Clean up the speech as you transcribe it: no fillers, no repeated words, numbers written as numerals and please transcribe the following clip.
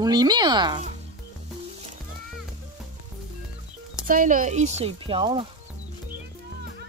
里面啊，摘了一水瓢了。